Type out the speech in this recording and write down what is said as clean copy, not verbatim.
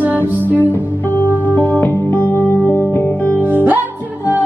Us through.